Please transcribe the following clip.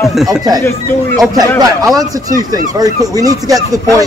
Okay. Okay, right. I'll answer two things very quick. We need to get to the point.